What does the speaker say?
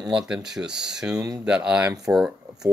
Want them to assume that I'm for